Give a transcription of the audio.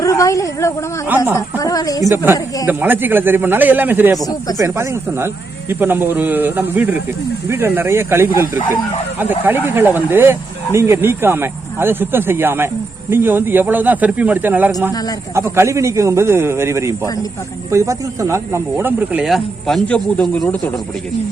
ரூபாயில இவ்வளவு குணமாகுதா சார்? பரவாயில்லையே, சூப்பரா இருக்கே. இந்த மலச்சிக்கலை சரி பண்ணாலே எல்லாமே சரியா போகும். இப்ப என்ன பாத்தீங்கன்னு சொன்னால், இப்ப நம்ம வீடு இருக்கு, வீட்டுல நிறைய கழிவுகள் இருக்கு. அந்த கழிவுகளை வந்து நீங்க நீக்காம, அதை சுத்தம் செய்யாம நீங்க வந்து எவ்வளவுதான் பெர்ஃபியூம் அடிச்சா நல்லா இருக்குமா? நல்லா இருக்கு. அப்ப கழிவு நீக்கங்கும்போது very very important. கண்டிப்பா. இப்ப இது பாத்தீங்கன்னு சொன்னால் நம்ம உடம்பு இருக்கு இல்லையா, பஞ்சபூதங்களோடு தொடர்புடையது.